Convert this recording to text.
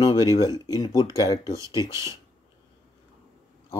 Know very well input characteristics.